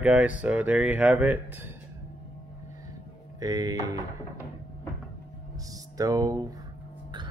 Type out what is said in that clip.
Guys, so there you have it. A stove.